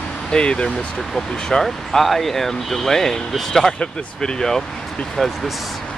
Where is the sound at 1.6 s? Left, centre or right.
Centre.